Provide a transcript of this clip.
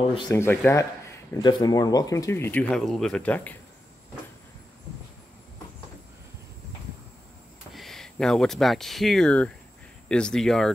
Things like that. You're definitely more than welcome to. You do have a little bit of a deck. Now, what's back here is the yard.